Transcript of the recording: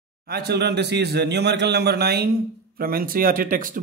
Hi children, this is numerical number 9 from NCERT text.